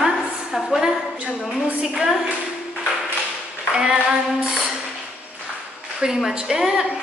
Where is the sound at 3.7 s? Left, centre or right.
Right.